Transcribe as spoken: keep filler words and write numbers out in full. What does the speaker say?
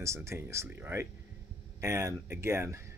instantaneously, right? And again,